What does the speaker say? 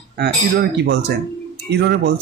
ইরোরে কি বলছে? ইরোরে বলছে।